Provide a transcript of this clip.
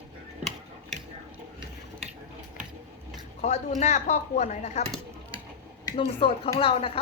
ขอดูหน้าพ่อครัวหน่อยนะครับ หนุ่มโสดของเรานะครับ